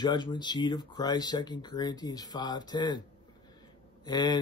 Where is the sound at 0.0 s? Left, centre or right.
Centre.